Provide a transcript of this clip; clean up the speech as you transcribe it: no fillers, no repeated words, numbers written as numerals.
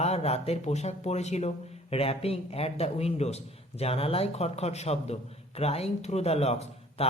রাতের পোশাক পরেছিল। Rapping at the Windows, জানালায় খটখট শব্দ। Crying through the locks.